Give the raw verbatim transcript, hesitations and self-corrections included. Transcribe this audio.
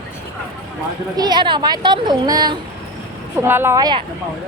พี่เอาหน่อไม้ต้มถุงหนึ่ง ถุงละร้อยอ่ะ